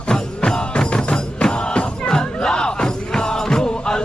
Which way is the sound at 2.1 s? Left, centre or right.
Centre.